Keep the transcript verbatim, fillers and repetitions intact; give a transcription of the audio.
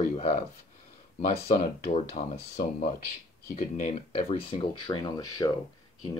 You have. My son adored Thomas so much, he could name every single train on the show. He knew.